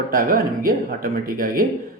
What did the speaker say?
ಕೊಟ್ಟಾಗ ನಿಮಗೆ ಆಟೋಮೆಟಿಕ್ಕಾಗಿ.